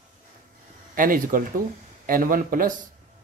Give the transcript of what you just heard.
N is equal to N1 plus।